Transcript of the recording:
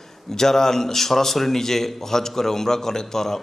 যারা সরাসরি নিজে হজ করে উমরা করে তারা।